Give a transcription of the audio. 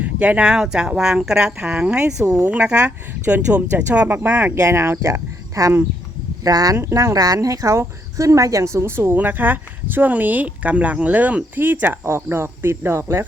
ยายนาวจะวางกระถางให้สูงนะคะ ชวนชมจะชอบมากๆ ยายนาวจะทำ ร้านนั่งร้านให้เขาขึ้นมาอย่างสูงๆนะคะ ช่วงนี้กำลังเริ่มที่จะออกดอกติดดอกแล้ว